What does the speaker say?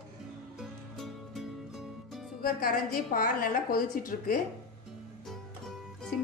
Sugar கரைஞ்சி பால் நல்லா கொதிச்சிட்ருக்கு.